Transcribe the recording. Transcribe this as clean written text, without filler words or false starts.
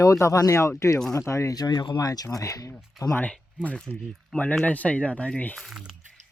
ကျွန်တော်သားဖနှစ်ယောက်တွေ့တယ်ပေါ့နော်သားတွေကျွန်တော်ရောက်ခမကျွန်တော်ဘာမှလဲ မလည်းစင်ကြီး မလက်လက်ဆိုင်တာသားတွေ။